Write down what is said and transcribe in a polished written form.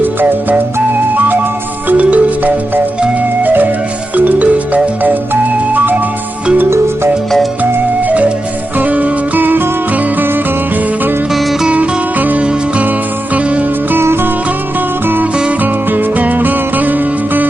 (no speech)